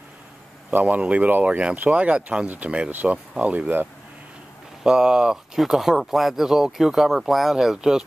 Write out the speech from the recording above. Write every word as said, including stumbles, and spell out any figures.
So I want to leave it all organic. So I got tons of tomatoes, so I'll leave that. Uh, cucumber plant. This old cucumber plant has just